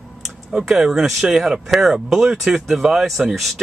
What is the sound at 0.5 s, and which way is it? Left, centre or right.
Speech, centre.